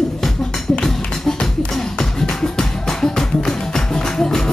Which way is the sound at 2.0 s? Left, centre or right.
Centre.